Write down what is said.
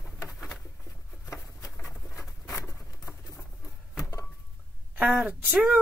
Attitude.